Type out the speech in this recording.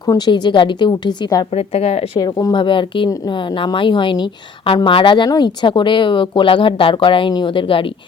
সেই যে গাড়িতে উঠেছি তারপরে থেকে সেরকমভাবে আর কি নামাই হয়নি। আর মারা যেন ইচ্ছা করে কোলাঘাট দাঁড় করায়নি ওদের গাড়ি।